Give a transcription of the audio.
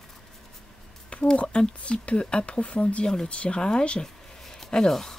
Pour un petit peu approfondir le tirage, alors,